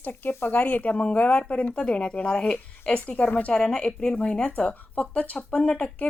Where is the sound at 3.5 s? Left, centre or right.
Centre.